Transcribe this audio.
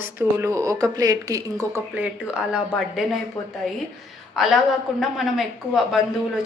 వస్తువులు ఒక ప్లేట్కి ఇంకొక ప్లేట్ అలా బర్డెన్ అయిపోతాయి. అలా కాకుండా మనం ఎక్కువ బంధువులు.